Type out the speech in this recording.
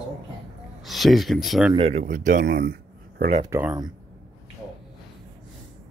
Okay. She's concerned that it was done on her left arm. Oh.